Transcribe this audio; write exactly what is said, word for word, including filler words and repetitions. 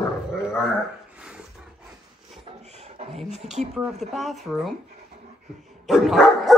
I am the keeper of the bathroom. Do not cross.